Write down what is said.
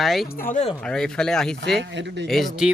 আৰু এইফালে আহিছে HD।